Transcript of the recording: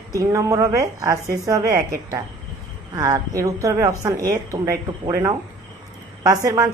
3 নম্বর হবে, আর শেষে হবে একেরটা। আর এর উত্তর হবে অপশান এ। তোমরা একটু পড়ে নাও। পাশের।